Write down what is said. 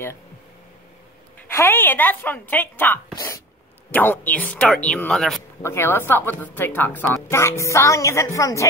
Hey, that's from TikTok. Don't you start, you mother. Okay, let's stop with the TikTok song. That song isn't from TikTok.